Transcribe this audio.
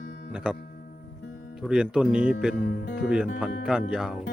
นะครับ ทุเรียนต้นนี้เป็นทุเรียนพันธุ์ก้านยาว